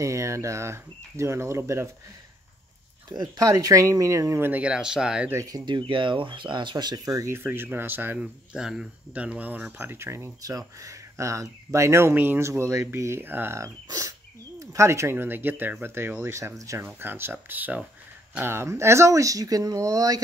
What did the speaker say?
And doing a little bit of potty training, meaning when they get outside, they can do go, especially Fergie. Fergie's been outside and done well in her potty training. So by no means will they be potty trained when they get there, but they will at least have the general concept. So as always, you can like